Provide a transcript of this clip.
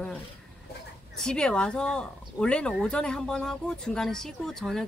집에 와서 원래는 오전에 한 번 하고 중간에 쉬고 저녁.